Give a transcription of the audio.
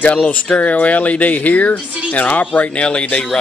Got a little stereo LED here and an operating LED right.